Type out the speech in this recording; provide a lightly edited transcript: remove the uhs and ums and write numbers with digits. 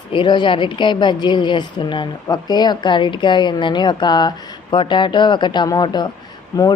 ఈరోజు అరటికాయ బజ్జీలు చేస్తున్నాను. ఒకే ఒక అరటికాయ ఉందని ఒక పొటాటో, ఒక టమాటో మూడు.